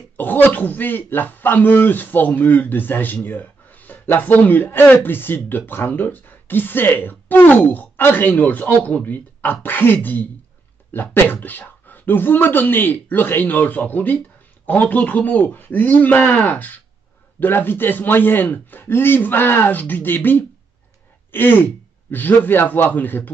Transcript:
Retrouver la fameuse formule des ingénieurs, la formule implicite de Prandtl qui sert pour un Reynolds en conduite à prédire la perte de charge. Donc vous me donnez le Reynolds en conduite, entre autres mots, l'image de la vitesse moyenne, l'image du débit, et je vais avoir une réponse.